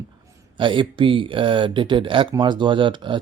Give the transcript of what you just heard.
FP dated 1 March 2000।